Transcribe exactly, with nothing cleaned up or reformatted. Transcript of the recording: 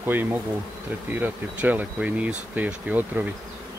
Koji mogu tretirati pčele, koji nisu teški otrovi.